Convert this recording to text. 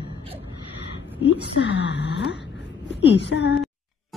Isa. Isa.